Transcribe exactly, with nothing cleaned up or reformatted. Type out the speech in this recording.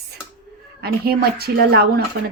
आणि हे मच्छीला लावून आपण.